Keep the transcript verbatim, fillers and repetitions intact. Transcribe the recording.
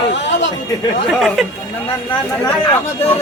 না না না না। আমাদের।